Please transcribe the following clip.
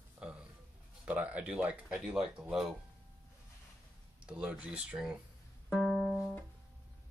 But I do like the low G string.